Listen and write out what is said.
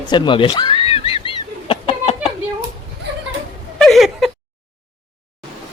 એક્શનમાં બેઠા.